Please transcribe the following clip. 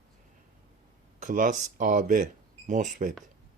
Class AB MOSFET.